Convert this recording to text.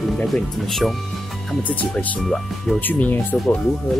不应该对你这么凶，他们自己会心软。有句名言说过，如何